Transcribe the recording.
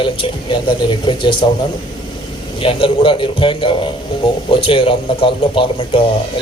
చెప్పి మీ అందరినీ రిక్వెస్ట్ చేస్తూ ఉన్నాను. మీ అందరూ కూడా నిర్భయంగా వచ్చే రానున్న కాలంలో పార్లమెంట్.